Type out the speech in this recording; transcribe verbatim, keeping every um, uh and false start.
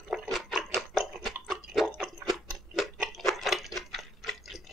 (no speech)